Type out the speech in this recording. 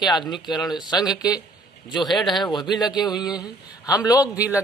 के आधुनिकीकरण संघ के जो हेड हैं वह भी लगे हुए हैं, हम लोग भी लगे।